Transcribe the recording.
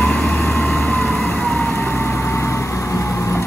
(no speech)